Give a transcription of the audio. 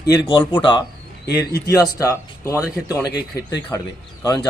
এর গল্পটা, এর ইতিহাসটা তোমাদের ক্ষেত্রে অনেকের ক্ষেত্রেই খাটবে, কারণ।